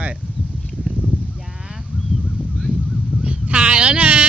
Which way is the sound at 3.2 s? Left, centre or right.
Right.